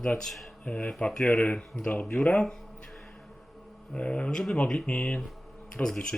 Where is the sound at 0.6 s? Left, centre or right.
Left.